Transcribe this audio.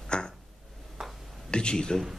Ha deciso.